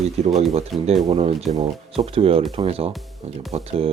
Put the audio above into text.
뒤로 가기 버튼인데, 이거는 이제 뭐 소프트웨어를 통해서 이제 버튼.